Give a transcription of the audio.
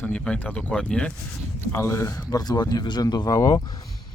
Nie pamiętam dokładnie, ale bardzo ładnie wyrzędowało.